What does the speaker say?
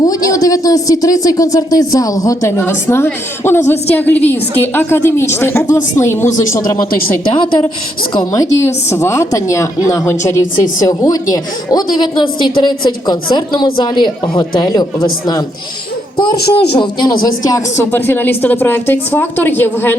Сьогодні о 19:30 концертний зал готелю «Весна». У нас в гостях Львівський академічний обласний музично-драматичний театр з комедією «Сватання на Гончарівці». Сьогодні о 19:30 в концертному залі готелю «Весна». 1 жовтня у нас в гостях суперфіналіст телепроекту «Ікс-Фактор» Євген.